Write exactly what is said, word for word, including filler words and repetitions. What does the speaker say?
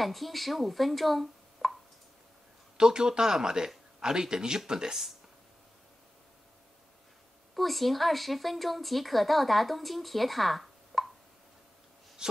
展厅十五分钟。東京タワーまで歩いてにじゅっぷんです。步行二十分钟即可到达东京铁塔。